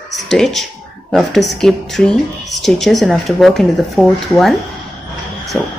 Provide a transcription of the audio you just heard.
stitch. You have to skip 3 stitches and have to work into the fourth one. So